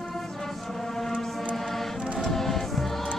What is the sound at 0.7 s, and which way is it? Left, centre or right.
Music, centre.